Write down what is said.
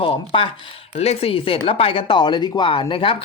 ผมไปเลข 4 เสร็จแล้วไปกันต่อเลยดีกว่านะครับ